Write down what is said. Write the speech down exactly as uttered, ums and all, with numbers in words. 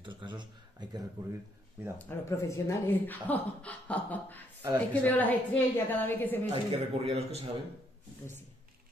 Estos casos hay que recurrir, cuidado. A los profesionales. A las Es que veo las estrellas cada vez que se me Hay que recurrir a los que saben. Pues sí.